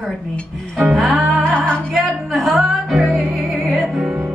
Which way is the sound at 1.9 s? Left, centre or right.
Centre.